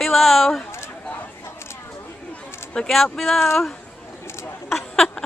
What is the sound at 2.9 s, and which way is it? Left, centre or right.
Speech, centre.